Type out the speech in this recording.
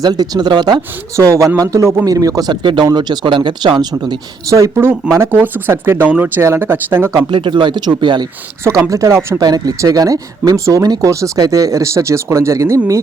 Result ఇచ్చిన తర్వాత so 1 month లోపు మీరు మీ యొక్క సర్టిఫికేట్ డౌన్లోడ్ చేసుకోవడానికి అయితే ఛాన్స్ ఉంటుంది. సో ఇప్పుడు మన కోర్సుకు సర్టిఫికేట్ డౌన్లోడ్ చేయాలంటే ఖచ్చితంగా కంప్లీటెడ్లో అయితే చూపించాలి. So completed option పైన క్లిక్ చేయగానే మేము సో మెనీ కోర్సెస్కి అయితే రిజిస్టర్ చేసుకోవడం జరిగింది. మీ